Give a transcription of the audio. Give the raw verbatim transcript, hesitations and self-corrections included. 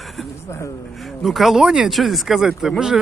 Не знаю, но... Ну, колония, что здесь сказать-то? Мы же